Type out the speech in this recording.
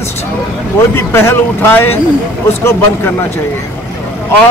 कोई भी पहल उठाए उसको बंद करना चाहिए। और।